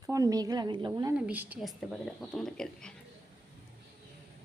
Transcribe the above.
কেমন মেঘলা মেঘলা, মনে হয় না বৃষ্টি আসতে পারে। দেখো তোমাদেরকে।